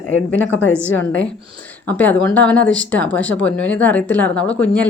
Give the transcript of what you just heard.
എഡ്വിനൊക്കെ പരിചയമുണ്ടേ. അപ്പോൾ അതുകൊണ്ട് അവനത് ഇഷ്ടമാണ്. പക്ഷേ പൊന്നുവിനിത് അറിയത്തില്ലായിരുന്നു, അവൾ കുഞ്ഞല്ലേ.